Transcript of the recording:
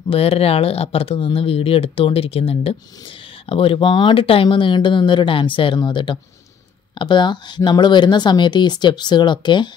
വേറൊരാൾ അപ്പുറത്ത് നിന്ന് വീഡിയോ എടുത്തുകൊണ്ടിരിക്കുന്നുണ്ട്. അപ്പോൾ ഒരുപാട് ടൈം നീണ്ടു നിന്നൊരു ഡാൻസായിരുന്നു അത് കേട്ടോ. അപ്പോൾ നമ്മൾ വരുന്ന സമയത്ത് ഈ സ്റ്റെപ്സുകളൊക്കെ